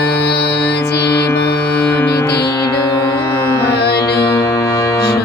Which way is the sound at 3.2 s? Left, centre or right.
Left.